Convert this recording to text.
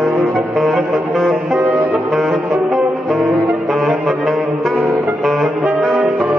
(no speech)